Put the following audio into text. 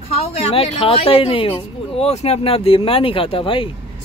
मैं खाता ही नहीं हूँ, वो उसने अपने आप दी, मैं नहीं खाता भाई।